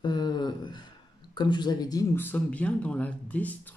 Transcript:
Comme je vous avais dit, nous sommes bien dans la destruction.